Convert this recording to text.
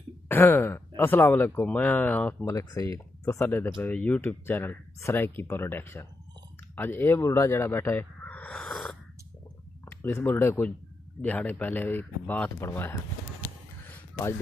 السلام علیکم، میں ہاں ملک سعید، تساں ݙیہدے پئے YouTube channel Saraiki production. اڄ اے ٻڈھڑا جیڑھا ٻیٹھا ہے، اس ٻڈھڑے کجھ ݙیہاڑے پہلے ہک باتھ بݨوایا ہے۔ اڄ۔